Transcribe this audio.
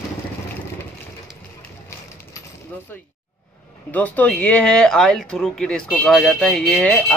दोस्तों ये है oil through kit, इसको कहा जाता है। ये है।